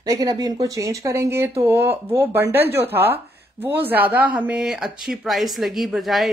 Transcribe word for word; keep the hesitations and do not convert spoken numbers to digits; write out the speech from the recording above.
लेकिन अभी इनको चेंज करेंगे। तो वो बंडल जो था वो ज्यादा हमें अच्छी प्राइस लगी बजाय।